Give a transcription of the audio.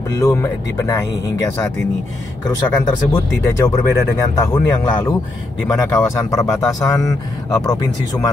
Belum dibenahi hingga saat ini. Kerusakan tersebut tidak jauh berbeda dengan tahun yang lalu, di mana kawasan perbatasan Provinsi Sumatera.